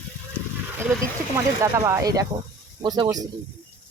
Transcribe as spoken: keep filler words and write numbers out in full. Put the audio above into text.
এগুলো দিচ্ছে তোমাদের দাদা বা, এই দেখো বসে বসে।